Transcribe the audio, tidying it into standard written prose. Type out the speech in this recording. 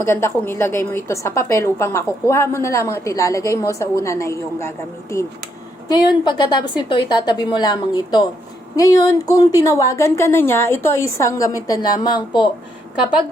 Maganda kung ilagay mo ito sa papel upang makukuha mo na lamang at ilalagay mo sa una na iyong gagamitin. Ngayon, pagkatapos nito, itatabi mo lamang ito. Ngayon, kung tinawagan ka na niya, ito ay isang gamitan lamang po. Kapag